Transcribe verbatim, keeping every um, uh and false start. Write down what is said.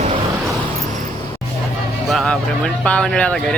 बापरे, म्हणजे पहा मंडळी, आता घरी.